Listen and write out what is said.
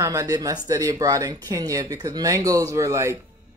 I did my study abroad in Kenya, because mangoes were like